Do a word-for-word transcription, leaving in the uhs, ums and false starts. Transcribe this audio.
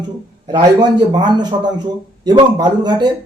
রায়গঞ্জে বাহান্ন শতাংশ এবং বালুরঘাটে।